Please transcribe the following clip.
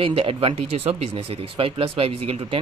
In the advantages of business ethics, 5 plus 5 is equal to 10.